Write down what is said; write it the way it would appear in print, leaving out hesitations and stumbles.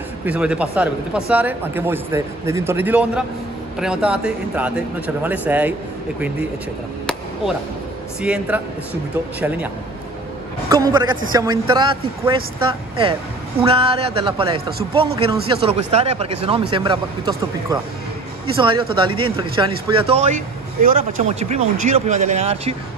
Quindi se volete passare potete passare, anche voi se siete nei dintorni di Londra, prenotate, entrate, noi ci abbiamo alle 6 e quindi eccetera. Ora si entra e subito ci alleniamo. Comunque ragazzi, siamo entrati, questa è un'area della palestra, suppongo che non sia solo quest'area perché sennò mi sembra piuttosto piccola. Io sono arrivato da lì dentro che c'erano gli spogliatoi e ora facciamoci prima un giro prima di allenarci.